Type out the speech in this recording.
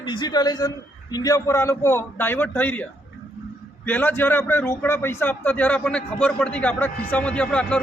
Digitalisation India ઉપર આ લોકો ડાયવર્ટ થઈ રહ્યા. પહેલાં જ્યારે આપણે રોકડા પૈસા આપતા ત્યારે આપણને ખબર પડતી કે આપણા ખિસ્સામાંથી આપણે આટલા.